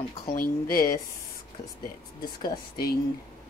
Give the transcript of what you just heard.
Clean this because that's disgusting.